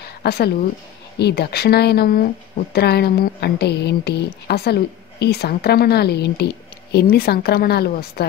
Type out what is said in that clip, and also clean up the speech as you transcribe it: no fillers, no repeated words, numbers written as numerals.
అసలు ఈ దక్షిణాయనము ఉత్తరాయణము అంటే ఏంటి? అసలు ఈ సంక్రమణాలు ఏంటి? ఎన్ని సంక్రమణాలు వస్తాయి?